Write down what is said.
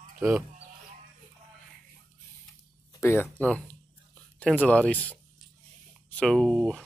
So, but yeah, no, 10 zlotys. So.